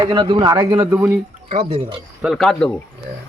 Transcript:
একজনের দেবো না, আরেকজনের দেবো নি। কার দেবে না? তাহলে কার দেবো?